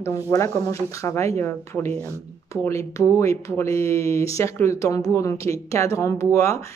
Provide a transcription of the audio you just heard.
Donc voilà comment je travaille pour les pots et pour les cercles de tambour, donc les cadres en bois.